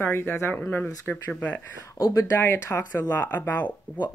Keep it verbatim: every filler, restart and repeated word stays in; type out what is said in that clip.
Sorry, you guys, I don't remember the scripture, but Obadiah talks a lot about what